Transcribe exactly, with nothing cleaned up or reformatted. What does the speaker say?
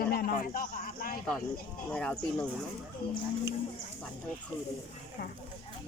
แม่เนาะ ตอนตอนเมื่อเราตีหนึ่งมั้ง ฝันทั้งคืน ค่ะ